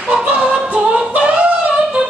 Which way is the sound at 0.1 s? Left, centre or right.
Right.